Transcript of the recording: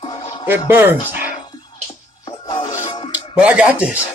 It burns. But I got this.